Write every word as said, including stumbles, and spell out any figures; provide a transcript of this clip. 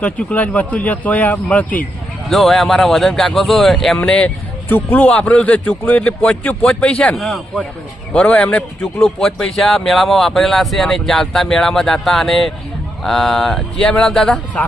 તો ચુકલાની વસ્તુ લે તોય આ મળતી. જો હવે અમારા વદન કાકો તો એમને ચૂકલું વાપરેલું છે. ચૂકલું એટલે પોચું પોચ પૈસા ને? હા, પોચ પૈસા. બરોબર, એમને ચૂકલું પોચ પૈસા મેળામાં વાપરેલા છે અને ચાલતા મેળામાં જાતા અને અ, ચિયા મેળામાં જાતા.